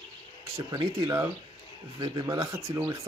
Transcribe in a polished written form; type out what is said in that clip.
כשפניתי אליו, ובמהלך הצילום.